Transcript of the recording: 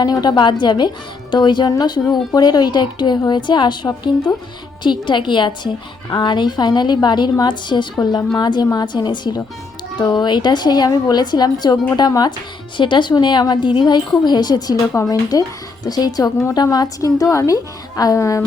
ওটা বাদ যাবে, তো ওই জন্য শুধু উপরের ওইটা একটু হয়েছে, আর সব কিন্তু ঠিকঠাকই আছে। আর এই ফাইনালি বাড়ির মাছ শেষ করলাম, মা যে মাছ এনেছিল। তো এটা সেই আমি বলেছিলাম চোখ মোটা মাছ, সেটা শুনে আমার দিদিভাই খুব হেসেছিল কমেন্টে। তো সেই চোখ মোটা মাছ কিন্তু আমি।